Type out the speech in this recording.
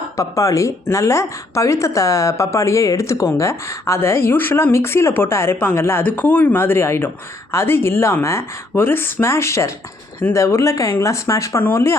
பப்பாளி, நல்ல பழுத்த பப்பாளியை எடுத்துக்கோங்க. அதை யூஸ்வலாக மிக்சியில் போட்டு அரைப்பாங்கல்ல, அது கூழ் மாதிரி ஆகிடும். அது இல்லாமல் ஒரு ஸ்மாஷர், இந்த உருளைக்கிழங்குலாம் ஸ்மாஷ் பண்ணுவோம் இல்லையா,